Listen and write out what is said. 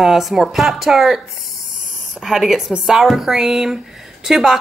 Some more Pop-Tarts. I had to get some sour cream. 2 boxes.